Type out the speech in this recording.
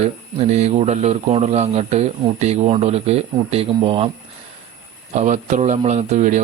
ഇനി ഗൂഡല്ലൂർക്ക് പോകേണ്ടവർക്ക് അങ്ങോട്ട്, ഊട്ടിക്ക് പോകേണ്ടവർക്ക് ഊട്ടിക്കും പോകാം. അപ്പോൾ അത്രയുള്ള നമ്മളിന്നത്തെ വീഡിയോ.